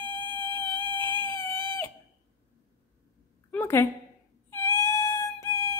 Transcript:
I'm okay.